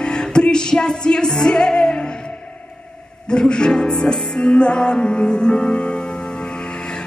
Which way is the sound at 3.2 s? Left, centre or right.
Left.